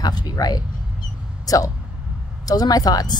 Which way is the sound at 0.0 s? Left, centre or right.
Left.